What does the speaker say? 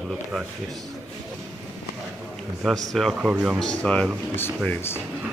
Look like this. And that's the aquarium style displays.